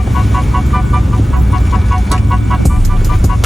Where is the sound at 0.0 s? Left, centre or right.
Centre.